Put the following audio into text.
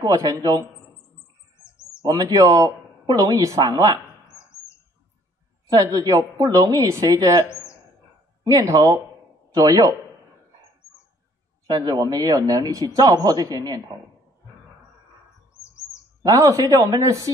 过程中，我们就不容易散乱，甚至就不容易随着念头左右，甚至我们也有能力去照破这些念头。然后随着我们的心。